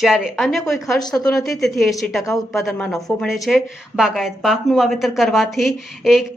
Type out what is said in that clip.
જ્યારે અન્ય કોઈ ખર્ચ થતો નથી, તેથી 80% ઉત્પાદનમાં નફો મળે છે. બાગાયત પાકનું વાવેતર કરવાથી એક